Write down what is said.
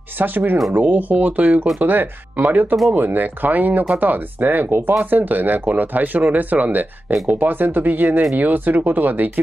久しぶりの朗報ということで、マリオットボンボイね、会員の方はですね、5%でね、この対象のレストランで5%引きでね、利用することができ